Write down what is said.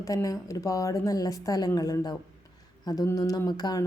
തന്നെ ഒരുപാട് നല്ല സ്ഥലങ്ങളുണ്ടാവും. അതൊന്നും നമ്മൾ കാണാൻ.